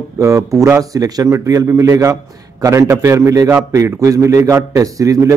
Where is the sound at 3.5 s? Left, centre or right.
Right.